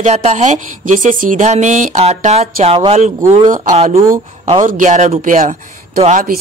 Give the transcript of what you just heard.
जाता है, जैसे सीधा में आटा, चावल, गुड़, आलू और 11 रुपया। तो आप।